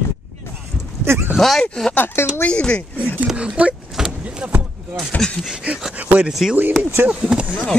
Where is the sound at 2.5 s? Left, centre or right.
Left.